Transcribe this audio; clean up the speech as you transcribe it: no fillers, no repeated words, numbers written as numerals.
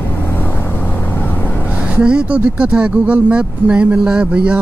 यही तो दिक्कत है, गूगल मैप नहीं मिल रहा है भैया।